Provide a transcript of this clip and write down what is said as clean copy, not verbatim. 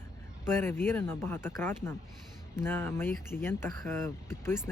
Перевірено багатократно на моїх клієнтах, підписниках.